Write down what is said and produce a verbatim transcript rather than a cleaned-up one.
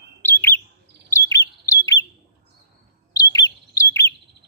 (no speech)